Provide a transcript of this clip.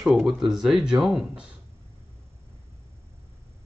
With the Zay Jones.